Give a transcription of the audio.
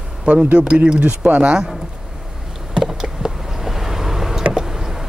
Para não ter o perigo de espanar.